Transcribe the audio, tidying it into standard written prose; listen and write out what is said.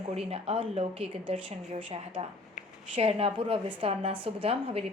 રંગોળીના અલૌકિક દર્શન યોજાયા હતા. શહેરના પૂર્વ વિસ્તારના સુખધામ હવેલી.